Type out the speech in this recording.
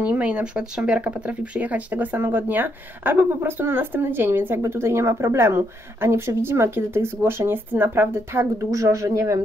I na przykład szambiarka potrafi przyjechać tego samego dnia, albo po prostu na następny dzień, więc jakby tutaj nie ma problemu, a nie przewidzimy, kiedy tych zgłoszeń jest naprawdę tak dużo, że nie wiem,